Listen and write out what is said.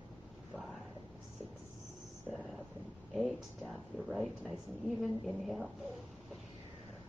5, 6, 7, 8. Down to your right, nice and even. Inhale.